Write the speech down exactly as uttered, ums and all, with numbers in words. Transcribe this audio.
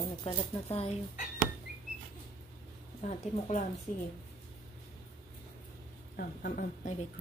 Nagkalat na tayo. Ate mo clumsy eh. Um, um, um. Ay, wait.